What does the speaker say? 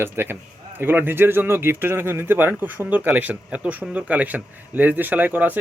দেখেন, এগুলো নিজের জন্য গিফটের জন্য কিন্তু নিতে পারেন। খুব সুন্দর কালেকশন, এত সুন্দর কালেকশন, লেস দিয়ে সেলাই করা আছে।